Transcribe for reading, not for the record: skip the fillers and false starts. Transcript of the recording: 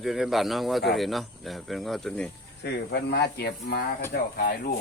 อยู่ในบ้านเนาะงัวตัวนี้เนาะเนี่ยเป็นงัวตัวนี้ ซื้อเพิ่นมาเจ็บมาเขาเจ้าขายลูก